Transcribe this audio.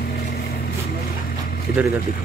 इधर इधर दिखा।